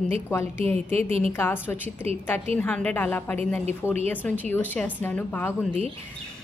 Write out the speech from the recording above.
Quality అయితే. దీని cost వచ్చి 1300 అలా పడిందండి. 4 ఇయర్స్ నుంచి యూస్ చేస్తున్నాను, బాగుంది.